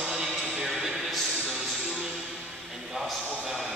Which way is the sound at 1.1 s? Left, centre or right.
Centre.